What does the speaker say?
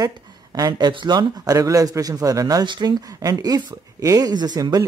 And epsilon, a regular expression for a null string, and if A is a symbol